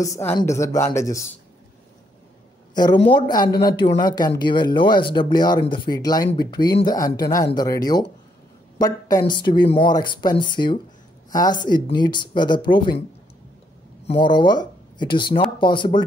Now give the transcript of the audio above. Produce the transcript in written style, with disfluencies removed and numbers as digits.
And disadvantages. A remote antenna tuner can give a low SWR in the feedline between the antenna and the radio, but tends to be more expensive as it needs weatherproofing. Moreover, it is not possible